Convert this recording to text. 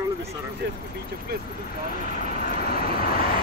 చెప్పులు వేసుకుంటే.